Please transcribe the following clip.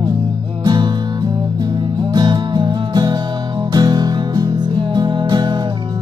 Can you tell?